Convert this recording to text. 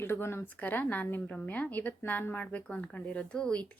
ಎಲ್ರಿಗೂ ನಮಸ್ಕಾರ. ನಾನು ನಿಮ್ಮ ರಮ್ಯಾ. ಇವತ್ತು ನಾನು ಮಾಡಬೇಕು ಅಂದ್ಕೊಂಡಿರೋದು.